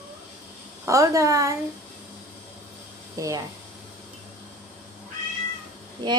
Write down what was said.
Hold on. Here.